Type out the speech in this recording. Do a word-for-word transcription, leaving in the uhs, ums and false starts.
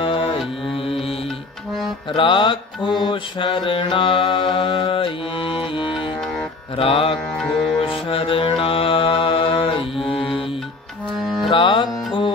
राखो शरणाई, राखो शरणाई, राखो।